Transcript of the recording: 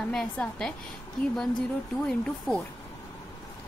में ऐसा आता है कि 102 इंटू 4।